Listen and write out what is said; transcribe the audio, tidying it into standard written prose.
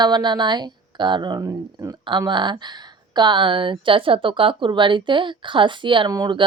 বান্না নাই, কারণ আমার চাচাতো কাকুর বাড়িতে খাসি আর মুরগা।